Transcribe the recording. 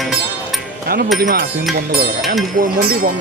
এহান প্রতিমা আছে, বন্ধ করে। এখন মন্দির বন্ধ।